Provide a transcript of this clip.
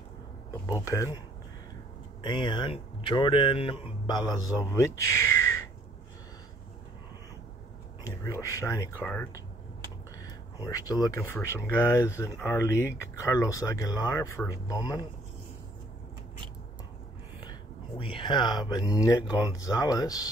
The bullpen. And Jordan Balazovic. A real shiny card. We're still looking for some guys in our league. Carlos Aguilar, first Bowman. We have a Nick Gonzalez.